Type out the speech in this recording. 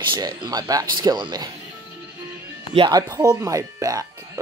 Shit, my back's killing me. Yeah, I pulled my back.